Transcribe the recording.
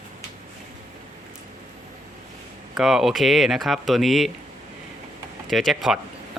ก็โอเคนะครับ ตัวนี้ เจอแจ็คพอต